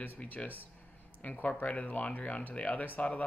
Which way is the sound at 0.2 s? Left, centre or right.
Left.